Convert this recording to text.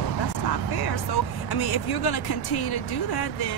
That's not fair. So, I mean, if you're going to continue to do that, then